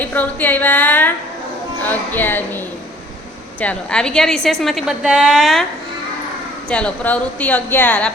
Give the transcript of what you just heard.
પ્રવૃત્તિ આવ્યા? 11મી. ચાલો, આવી ગયા રિસેસમાંથી બધા? ચાલો, પ્રવૃત્તિ 11.